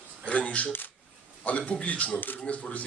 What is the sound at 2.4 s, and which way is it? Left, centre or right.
Speech, left.